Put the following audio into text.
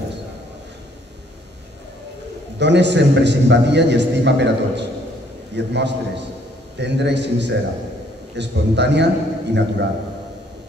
Dones sempre simpatia i estima per a tots i et mostres tendra i sincera, espontània i natural.